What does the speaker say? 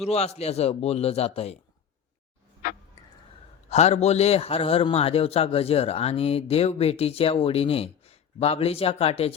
सुरू असल्याचं बोललं जात आहे. हर बोले हर हर महादेवचा गजर आणि देवभेटीच्या ओढीने बाबळीच्या काट्याच्या.